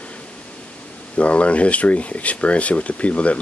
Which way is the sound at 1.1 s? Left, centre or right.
Left.